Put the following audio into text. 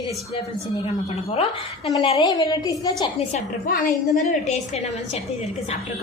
Recipe தான் friends இன்றைக்கி நம்ம பண்ண போகிறோம். நம்ம நிறைய வெரைட்டிஸில் சட்னி சாப்பிட்ருப்போம். ஆனால் இந்த மாதிரி ஒரு டேஸ்ட்டில் நம்ம வந்து சட்னி இது வரைக்கும் சாப்பிட்ருக்கோம்.